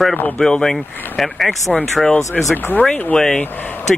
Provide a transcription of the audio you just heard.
Incredible building and excellent trails is a great way to